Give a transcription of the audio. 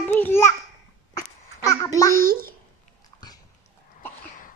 لا. أبي.